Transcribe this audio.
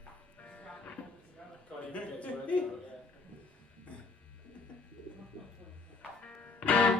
Can't hold it together. Can't even get his words out, yeah.